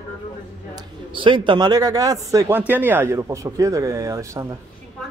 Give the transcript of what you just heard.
Senta, ma le ragazze quanti anni ha, glielo posso chiedere, Alessandra?